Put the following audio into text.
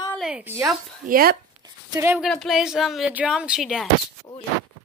Alex. Yep. Yep. Today we're gonna play some Geometry Dash. Yep.